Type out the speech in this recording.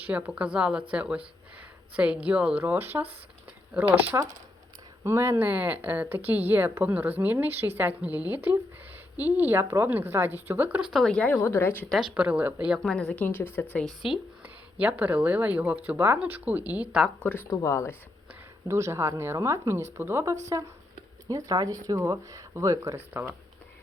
Що я показала, це ось цей Girl Rochas. Роша. У мене такий є повнорозмірний, 60 мл. І я пробник з радістю використала. Я його, до речі, теж перелила. Як в мене закінчився цей Сі, я перелила його в цю баночку і так користувалась. Дуже гарний аромат, мені сподобався, і з радістю його використала.